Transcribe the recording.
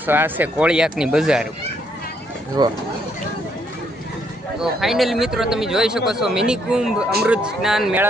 તો આ છે કોળિયાકની બજાર. જુઓ, તો ફાઇનલી મિત્રો, તમે જોઈ શકો છો મિની કુંભ અમૃત સ્નાન મેળા.